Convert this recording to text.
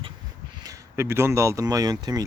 Ve bidon daldırma yöntemiyle.